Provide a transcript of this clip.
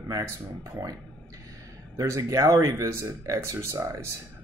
Maximum point. There's a gallery visit exercise.